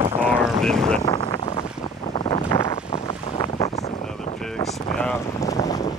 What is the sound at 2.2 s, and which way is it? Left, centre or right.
Wind, centre.